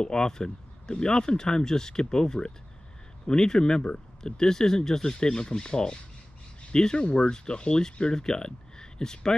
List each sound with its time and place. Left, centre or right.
0.0 s speech: centre